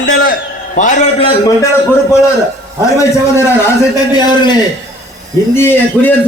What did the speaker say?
மண்டல forward black மண்டல பொறுப்பாளர் அருமை சகோதரர் ஆசை தம்பி அவர்களே, இந்திய குடியரசு.